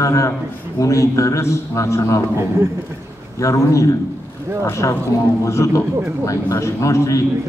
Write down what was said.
Unui interes național comun. Iar unirea, așa cum au văzut-o înaintașii noștri,